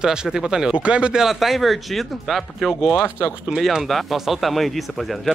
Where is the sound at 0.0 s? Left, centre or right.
Centre.